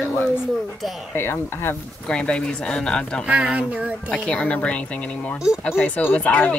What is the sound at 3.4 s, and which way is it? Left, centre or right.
Speech, centre.